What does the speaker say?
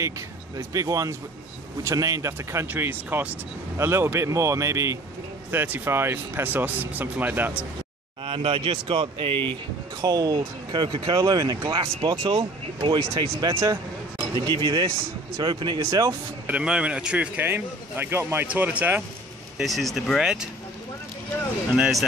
Those big ones, which are named after countries, cost a little bit more, maybe 35 pesos, something like that. And I just got a cold Coca-Cola in a glass bottle. Always tastes better. They give you this to open it yourself. At the moment of truth came, I got my torta. This is the bread, and there's the